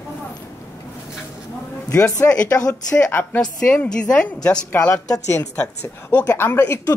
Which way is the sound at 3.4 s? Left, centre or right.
Centre.